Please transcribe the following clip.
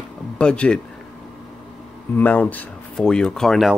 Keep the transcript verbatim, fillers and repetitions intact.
Budget mounts for your car. Now,